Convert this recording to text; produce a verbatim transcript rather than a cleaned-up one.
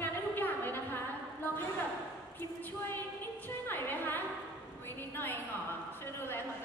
งานได้ทุกอย่างเลยนะคะ ลองให้แบบพิมพ์ช่วยนิดช่วยหน่อยไหมคะ อุ้ยนิดหน่อยเหรอช่วยดูแลหัวใจ